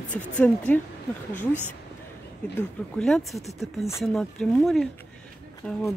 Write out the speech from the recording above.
В центре нахожусь, иду прогуляться. Вот это пансионат Приморье. Вот.